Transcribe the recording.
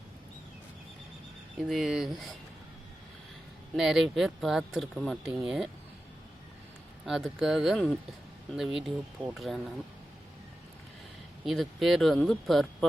இது நிறைய பேர் பார்த்துருக்க மாட்டீங்க, அதுக்காக இந்த வீடியோ போடுறேன் நான். இதுக்கு பேர் வந்து.